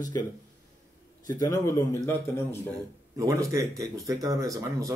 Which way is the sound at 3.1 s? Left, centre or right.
Centre.